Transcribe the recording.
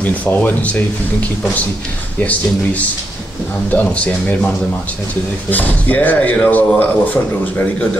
Moving forward, you say if you can keep obviously Iestyn Rees and obviously Emyr man of the match there today. Yeah, you know, our front row is very good.